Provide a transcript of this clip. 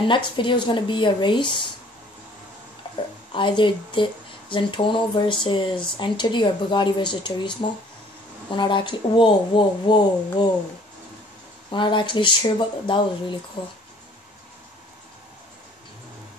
Next video is going to be a race. Either the Zentorno versus Entity or Bugatti versus Turismo. We're not actually... Whoa, whoa, whoa, whoa. We're not actually sure, but that was really cool.